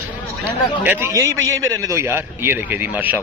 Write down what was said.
यहीं पे रहने दो यार। ये देखे जी, माशाल्लाह।